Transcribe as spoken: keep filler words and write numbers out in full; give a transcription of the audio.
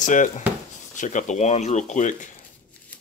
Set. Check out the wands real quick.